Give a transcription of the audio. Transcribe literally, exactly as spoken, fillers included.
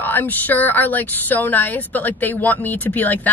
I'm sure are like so nice, but like they want me to be like them.